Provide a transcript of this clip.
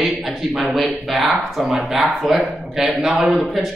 I keep my weight back, it's on my back foot, okay? And that way when the pitch